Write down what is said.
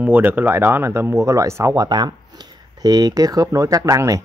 Mua được cái loại đó là tôi mua cái loại 6 qua 8. Thì cái khớp nối các đăng này.